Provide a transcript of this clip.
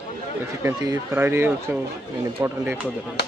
As you can see, Friday also an important day for the